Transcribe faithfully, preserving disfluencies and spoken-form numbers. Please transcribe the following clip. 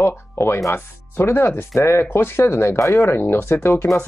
と思います。それではですね、公式サイトね、概要欄に載せておきます。